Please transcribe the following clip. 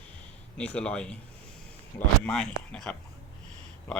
นี่คือรอยไหม้นะครับ รอย